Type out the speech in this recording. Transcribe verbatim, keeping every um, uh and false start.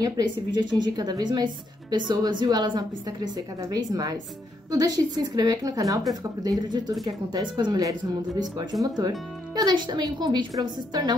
Para esse vídeo atingir cada vez mais pessoas e o Elas na Pista crescer cada vez mais. Não deixe de se inscrever aqui no canal para ficar por dentro de tudo que acontece com as mulheres no mundo do esporte a motor. Eu deixo também um convite para você se tornar